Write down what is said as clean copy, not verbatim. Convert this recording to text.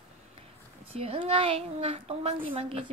지우 응아해, 응아. 똥방귀만 끼지.